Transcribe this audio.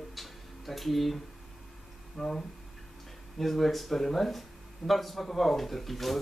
Taki, no, niezły eksperyment. Bardzo smakowało mi to piwo.